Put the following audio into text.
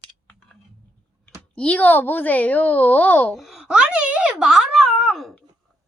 이거 보세요. 아니, 마랑.